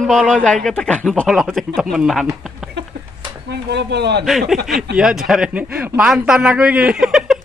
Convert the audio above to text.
Polo saiki tekan polo sing temenan. Mang polo-poloan. Iya jarene mantan aku iki.